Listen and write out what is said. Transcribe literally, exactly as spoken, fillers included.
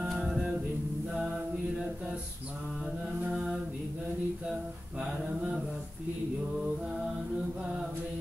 Aravinda Virata Smarana Vigarita Paramabhakti Yoganubhave.